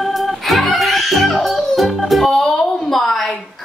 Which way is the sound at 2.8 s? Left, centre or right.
Centre.